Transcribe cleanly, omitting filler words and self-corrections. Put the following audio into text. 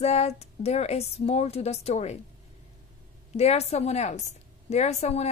That there is more to the story. There is someone else. There is someone.